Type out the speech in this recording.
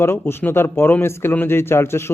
করো। উষ্ণতার পরম স্কেল অনুযায়ী চার্লসের।